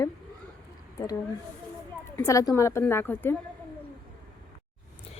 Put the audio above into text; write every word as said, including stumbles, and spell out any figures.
तर चला, तुम्हाला पण दाखवते.